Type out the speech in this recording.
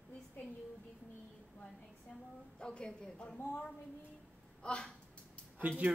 Please, can you give me one example? Okay. Or more maybe? Oh. Figure.